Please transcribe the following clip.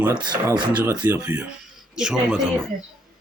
Kat, altıncı katı yapıyor. Son kat ama. Yeter.